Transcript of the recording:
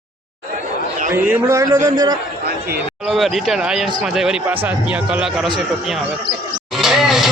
ચાલો, હવે રિટર્ન આયન્સમાં જાય વળી પાછા, ત્યાં કલાકાર હશે તો ત્યાં આવે.